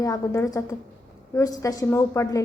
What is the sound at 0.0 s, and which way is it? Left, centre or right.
A woman's voice, centre.